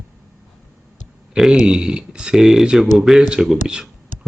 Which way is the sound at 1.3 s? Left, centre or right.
Centre.